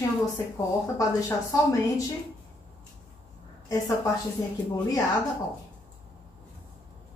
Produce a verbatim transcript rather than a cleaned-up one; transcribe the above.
Você corta para deixar somente essa partezinha aqui boleada, ó.